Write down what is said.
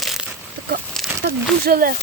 Так дуже легко.